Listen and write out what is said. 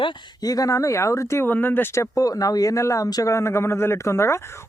ಈಗ ನಾನು ಯಾವ ರೀತಿ ಒಂದೊಂದೇ ಸ್ಟೆಪ್ಪು ನಾವು ಏನೆಲ್ಲ ಅಂಶಗಳನ್ನು ಗಮನದಲ್ಲಿಟ್ಕೊಂಡಾಗ.